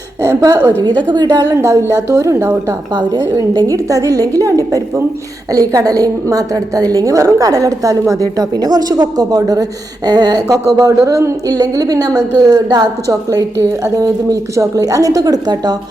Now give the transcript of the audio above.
ഇപ്പോൾ ഒരുവിധമൊക്കെ വീടുകളിലുണ്ടാവും, ഇല്ലാത്തവരും ഉണ്ടാവും കേട്ടോ. അപ്പോൾ അവർ ഉണ്ടെങ്കിൽ എടുത്താൽ, ഇല്ലെങ്കിൽ അണ്ടിപ്പരിപ്പും അല്ലെങ്കിൽ കടലയും മാത്രം എടുത്താൽ, ഇല്ലെങ്കിൽ വെറും കടല എടുത്താലും മതി കേട്ടോ. പിന്നെ കുറച്ച് കൊക്കോ പൗഡറും ഇല്ലെങ്കിൽ പിന്നെ നമുക്ക് ഡാർക്ക് ചോക്ലേറ്റ്, അതായത് മിൽക്ക് ചോക്ലേറ്റ് അങ്ങനത്തെ ഒക്കെ എടുക്കാം കേട്ടോ.